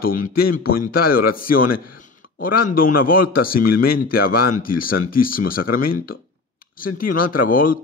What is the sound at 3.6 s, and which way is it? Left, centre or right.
Speech, left.